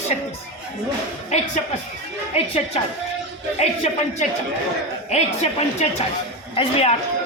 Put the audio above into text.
130, 135, 140, 145, 145 SBR.